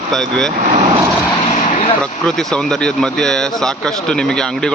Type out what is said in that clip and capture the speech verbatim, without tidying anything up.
ಹೋಗ್ತಾ ಇದ್ವಿ. ಪ್ರಕೃತಿ ಸೌಂದರ್ಯದ ಮಧ್ಯೆ ಸಾಕಷ್ಟು ನಿಮಗೆ ಅಂಗಡಿಗಳು.